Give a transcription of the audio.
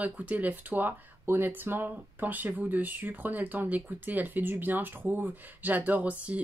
Écoutez Lève-toi, honnêtement, penchez-vous dessus, prenez le temps de l'écouter, elle fait du bien, je trouve. J'adore aussi.